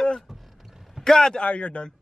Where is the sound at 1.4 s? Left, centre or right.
Left.